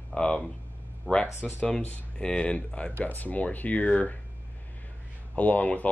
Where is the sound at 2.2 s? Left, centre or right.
Centre.